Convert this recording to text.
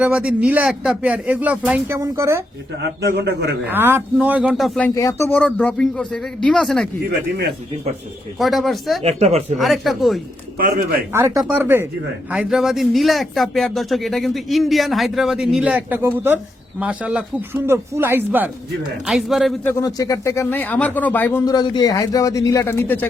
হায়দ্রাবাদি নীলা একটা পেয়ার, এগুলা ফ্লাইং কেমন করে? এটা 8-9 ঘন্টা করে ভাই। 8-9 ঘন্টা ফ্লাইং। এত বড় ড্রপিং করছে, এটা কি ডিম আছে নাকি? জি ভাই, ডিমে আছে, ডিম পারছে। কয়টা পারছে? একটা পারছে ভাই। আরেকটা কই? পারবে ভাই। আরেকটা পারবে? জি ভাই। হায়দ্রাবাদি নীলা একটা পেয়ার দর্শক, এটা কিন্তু ইন্ডিয়ান হায়দ্রাবাদি নীলা একটা কবুতর, মাশাআল্লাহ খুব সুন্দর, ফুল আইসবার। জি ভাই। আইসবারের ভিতরে কোনো চেকার টেকার নাই। আমার কোনো ভাই বন্ধুরা যদি এই হায়দ্রাবাদি নীলাটা নিতে চায়।